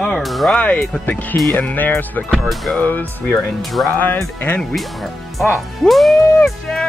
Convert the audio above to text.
All right, put the key in there so the car goes. We are in drive and we are off. Woo,